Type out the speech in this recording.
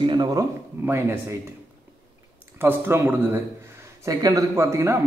என்ன வரும்? -8. First row முடிஞ்சது. செகண்ட் இதுக்கு பார்த்தீங்கன்னா.